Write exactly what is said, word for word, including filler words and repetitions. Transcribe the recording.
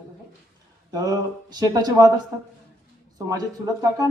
तर शेताचे वाद असतात. सो माझे चुलत काका.